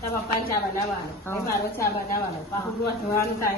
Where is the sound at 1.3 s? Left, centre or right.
Centre.